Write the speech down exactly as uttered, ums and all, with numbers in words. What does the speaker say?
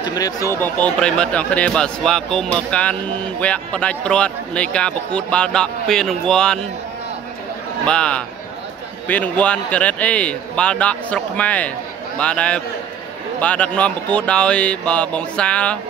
ជំរាបសួរបងប្អូនប្រិយមិត្តទាំងគ្នាបាទស្វាគមន៍មកកាន់វគ្គផ្ដាច់ព្រាត់នៃការប្រកួតបាល់ដក់ពានរង្វាន់បាទពានរង្វាន់ការ៉េត A បាល់ដក់ស្រុកខ្មែរបាទដែលបាទដឹកនាំប្រកួតដោយបាទបងសាល។